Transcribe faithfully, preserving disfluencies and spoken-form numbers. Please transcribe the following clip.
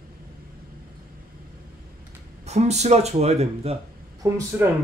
품스가 좋아야 됩니다. 품스라는.